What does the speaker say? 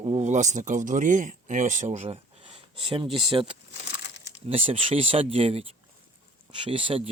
У власника в дворі, і ось вже 70, не 70, 69. 69.